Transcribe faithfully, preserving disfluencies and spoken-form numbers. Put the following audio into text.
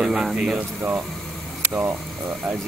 Ovviamente io sto, sto eh,